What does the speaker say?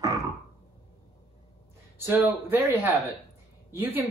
So there you have it. You can